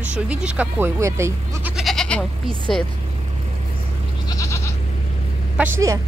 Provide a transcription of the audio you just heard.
Большой. Видишь, какой у этой? Ой, писает. Пошли.